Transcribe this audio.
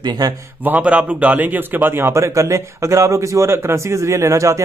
हैं, वहां पर आप लोग डालेंगे, उसके बाद यहां पर कर लें। अगर आप लोग किसी और करेंसी के जरिए लेना चाहते हैं।